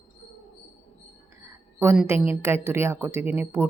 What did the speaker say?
ಒಂದು ತೆಂಗಿನಕಾಯಿ ತುರಿ ಹಾಕೋತಿದ್ದೀನಿ.